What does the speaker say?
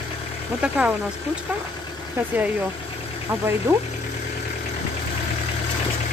Вот такая у нас кучка. Сейчас я ее обойду.